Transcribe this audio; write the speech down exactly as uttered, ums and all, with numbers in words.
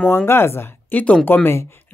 Mwangaza itunkome.